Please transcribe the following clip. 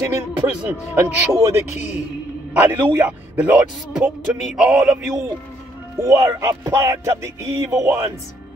Him in prison and throw the key. Hallelujah. The Lord spoke to me, all of you who are a part of the evil ones.